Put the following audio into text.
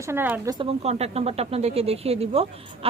Address এবং contact নাম্বারটা আপনাদেরকে দেখিয়ে দিব।